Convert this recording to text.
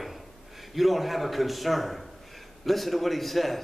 You don't have a concern. Listen to what he says.